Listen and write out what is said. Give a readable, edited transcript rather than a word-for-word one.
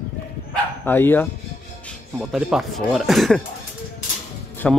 Aí, ó. Vou botar ele pra fora. Chamar.